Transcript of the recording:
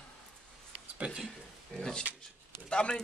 Z 5. Jo. Tam není.